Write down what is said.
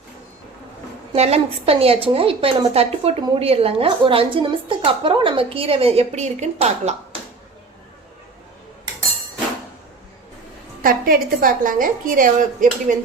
நல்லா மிக்ஸ் பண்ணியாச்சுங்க. இப்போ நம்ம தட்டு போட்டு மூடிடலாங்க. ஒரு 5 நிமிஷத்துக்கு அப்புறம் நம்ம கீரை எப்படி இருக்குன்னு பார்க்கலாம். தட்டை எடுத்து பார்க்கலாங்க. கீரை எப்படி.